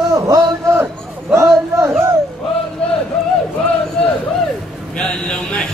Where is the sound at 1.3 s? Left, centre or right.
Right.